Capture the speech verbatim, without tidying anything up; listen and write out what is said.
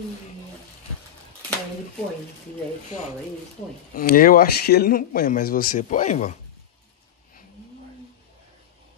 Não, ele põe, se fizer cola, ele põe. Eu acho que ele não põe, mas você põe, vó.